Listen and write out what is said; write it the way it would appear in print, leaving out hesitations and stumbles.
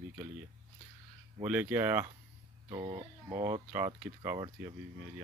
के लिए, वो लेके आया। तो बहुत रात की थकावट थी अभी भी मेरी।